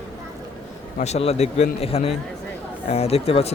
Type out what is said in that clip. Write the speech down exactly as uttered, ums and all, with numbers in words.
মাশাআল্লাহ, দেখবেন এখানে দেখতে পাচ্ছেন।